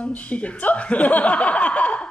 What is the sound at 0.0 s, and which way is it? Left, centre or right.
Speech, left.